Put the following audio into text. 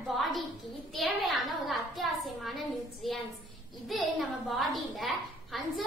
பாடிக்கு தேவையான ஒரு அத்தியாவசியமான நியூட்ரியன்ஸ். இது நம்ம பாடியில 5